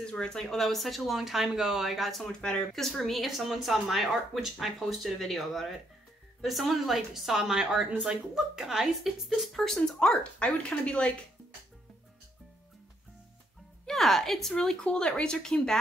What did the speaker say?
Where it's like, oh, that was such a long time ago, I got so much better. Because for me, if someone saw my art, which I posted a video about it, but if someone like saw my art and was like, look guys, it's this person's art, I would kind of be like, yeah, it's really cool that Rayzor came back.